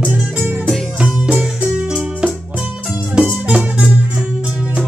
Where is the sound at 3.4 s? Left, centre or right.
Centre.